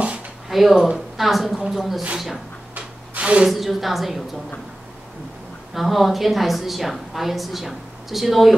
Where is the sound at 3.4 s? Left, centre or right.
Centre.